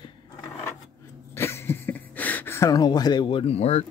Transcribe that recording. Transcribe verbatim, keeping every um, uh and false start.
I don't know why they wouldn't work.